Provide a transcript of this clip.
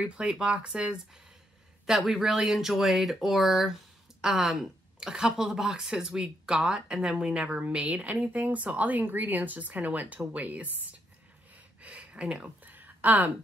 Plate boxes that we really enjoyed, or a couple of the boxes we got and then we never made anything. So all the ingredients just kind of went to waste. I know.